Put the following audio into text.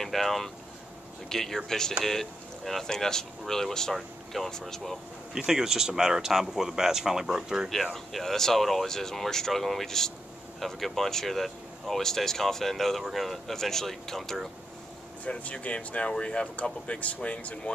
Down, get your pitch to hit, and I think that's really what started going for us well. Do you think it was just a matter of time before the bats finally broke through? Yeah, that's how it always is. When we're struggling, we just have a good bunch here that always stays confident and know that we're going to eventually come through. You've had a few games now where you have a couple big swings and one.